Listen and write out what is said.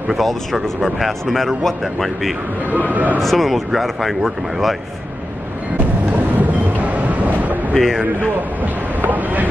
With all the struggles of our past, no matter what that might be. Some of the most gratifying work of my life. And